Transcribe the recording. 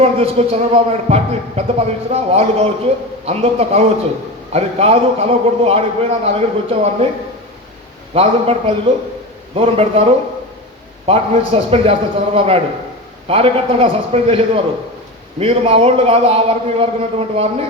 తీసుకొచ్చి చంద్రబాబు నాయుడు పార్టీ పెద్ద పదవి ఇచ్చినా వాళ్ళు కావచ్చు, అందరితో కలవచ్చు. అది కాదు, కలవకూడదు, ఆడికి పోయినా నా దగ్గరికి వచ్చేవారిని రాజంపేట ప్రజలు దూరం పెడతారు, పార్టీ నుంచి సస్పెండ్ చేస్తారు చంద్రబాబు నాయుడు. కార్యకర్తలుగా సస్పెండ్ చేసేది వారు మీరు మా వాళ్ళు కాదు, ఆ వరకు ఈ వరకు ఉన్నటువంటి వారిని.